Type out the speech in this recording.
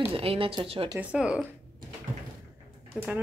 Haina chochote, so you can.